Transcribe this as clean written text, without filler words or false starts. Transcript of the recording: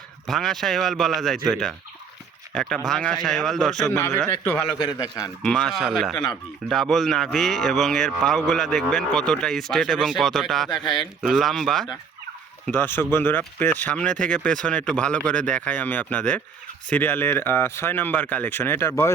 ভাঙা শাহিওয়াল বলা যায় তো, এটা একটা ভাঙা শাহিওয়াল। দর্শক বন্ধুরা, নাভিটা একটু ভালো করে দেখান। মাশাআল্লাহ। একটা নাভি, ডাবল নাভি এবং এর পাওগুলা দেখবেন কতটা স্ট্রেট এবং কতটা লম্বা। দর্শক বন্ধুরা, সামনে থেকে পেছনে একটু ভালো করে দেখাই আমি আপনাদের। সিরিয়ালের 6 নাম্বার কালেকশন। এটার বয়স?